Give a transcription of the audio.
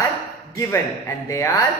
given and they are